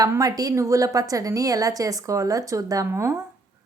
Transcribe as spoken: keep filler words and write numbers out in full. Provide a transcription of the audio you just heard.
కమ్మటి నువ్వుల పచ్చడిని ఎలా చేసుకోవాలో చూద్దాము.